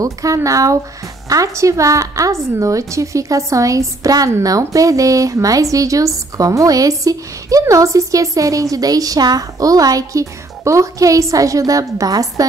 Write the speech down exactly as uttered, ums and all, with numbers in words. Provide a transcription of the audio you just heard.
Canal, ativar as notificações para não perder mais vídeos como esse e não se esquecerem de deixar o like, porque isso ajuda bastante.